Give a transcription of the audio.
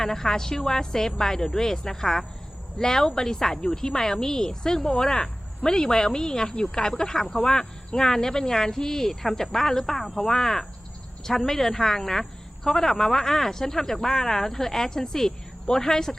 นะคะ ชื่อว่า Save by the Dress นะคะ แล้วบริษัทอยู่ที่ไมอามี่ซึ่งโบ๊ทอะไม่ได้อยู่ไมอามี่ไง อยู่ไกลโบ๊ทก็ถามเขาว่างานเนี้ยเป็นงานที่ทำจากบ้านหรือเปล่า เพราะว่า ฉันไม่เดินทางนะ เขาก็ตอบมาว่าฉันทำจากบ้านอะเธอ add ฉันสิโบ๊ทให้ส